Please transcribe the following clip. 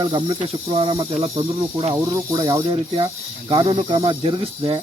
ಗಮನಕ್ಕೆ ಶುಕ್ರವಾರ ಮತ್ತು ಎಲ್ಲ ತಂದ್ರೂ ಕೂಡ ಅವರು ಕೂಡ ಯಾವುದೇ ರೀತಿಯ ಕಾನೂನು ಕ್ರಮ ಜರುಗಿಸದೆ.